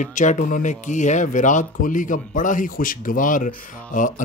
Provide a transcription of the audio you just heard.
Chat उन्होंने की है। विराट कोहली का बड़ा ही खुशगवार।